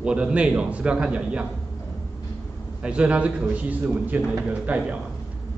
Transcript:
我的内容是不是要看起来一样？哎，所以它是可携式文件的一个代表嘛。